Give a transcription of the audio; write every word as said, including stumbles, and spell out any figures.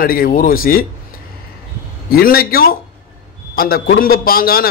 நடிகை ஊர்வசி. இன்றைக்கும் அந்த குடும்ப பாங்கான.